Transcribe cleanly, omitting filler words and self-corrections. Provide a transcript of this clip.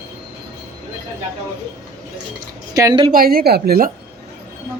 Candle पाहिजे का आपल्याला?